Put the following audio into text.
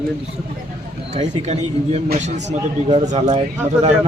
दिसत नाही. काही ठिकाणी EVM मशीन्समध्ये बिघाड झाला आहे, मतदारांना.